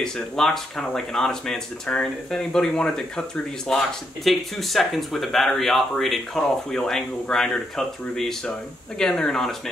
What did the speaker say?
It locks kind of like an honest man's deterrent. If anybody wanted to cut through these locks, it'd take 2 seconds with a battery-operated cutoff wheel angle grinder to cut through these. So again, they're an honest man's